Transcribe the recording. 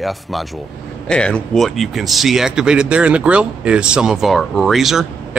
module. And what you can see activated there in the grill is some of our Razor